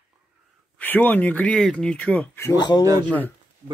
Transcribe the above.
Все, не греет ничего, все вот холодное.